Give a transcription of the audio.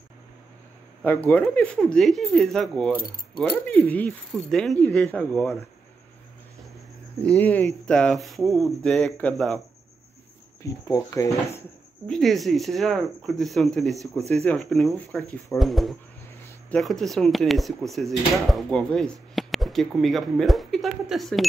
Agora eu me fudei de vez agora. Agora eu me vi fudendo de vez agora. Eita, fudeca da pipoca essa. Me diz aí, você já aconteceu um Tennessee com vocês? Eu acho que eu não vou ficar aqui fora, não vou. Já aconteceu um Tennessee com vocês aí já, alguma vez? Porque comigo é a primeira vez que tá acontecendo.